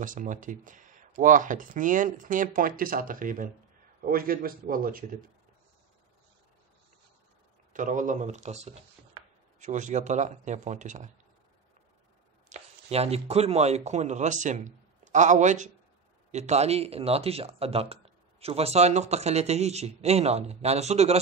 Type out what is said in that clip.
الرسم مالتي 1 2 2.9 تقريبا. وش قد بس؟ والله كذب ترى، والله ما متقصد. شوف ايش قد طلع، 2.9. يعني كل ما يكون الرسم أعوج يطلع لي الناتج ادق. شوف هسه هاي النقطة خليتها هيجي هنا، يعني صدق.